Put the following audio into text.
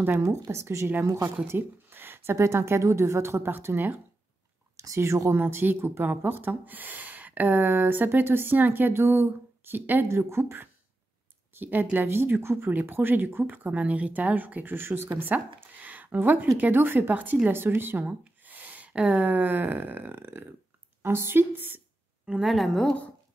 D'amour, parce que j'ai l'amour à côté. Ça peut être un cadeau de votre partenaire, séjour romantique ou peu importe. Hein. Ça peut être aussi un cadeau qui aide le couple, qui aide la vie du couple ou les projets du couple, comme un héritage ou quelque chose comme ça. On voit que le cadeau fait partie de la solution. Hein. Ensuite, on a la mort.